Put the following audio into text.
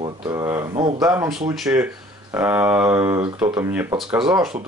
Вот, ну, в данном случае кто-то мне подсказал, что